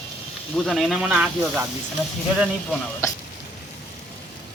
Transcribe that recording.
বুঝো না, এনে মনে আঁকিও রাত দিচ্ছে না, সিগারেট নিবো না আবার।